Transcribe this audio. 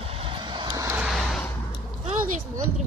Oh, there's monster.